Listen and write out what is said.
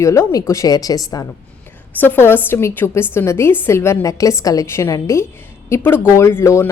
వీడియోలో మీకు షేర్ చేస్తాను. సో ఫస్ట్ మీకు చూపిస్తున్నది silver necklace collection అండి. ఇప్పుడు గోల్డ్లో